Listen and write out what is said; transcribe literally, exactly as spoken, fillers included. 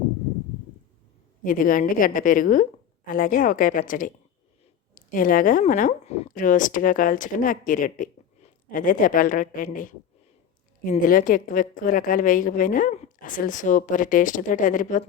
ఇదిగోండి గడ్డ పెరుగు, అలాగే ఆవకాయ పచ్చడి. ఇలాగా మనం రోస్ట్గా కాల్చుకున్న అక్కి రొట్టి, అదే తెపాల రొట్టె అండి. ఇందులోకి ఎక్కువ ఎక్కువ రకాలు వేయకపోయినా అసలు సూపర్ టేస్ట్ తోటి అదిరిపోతుంది.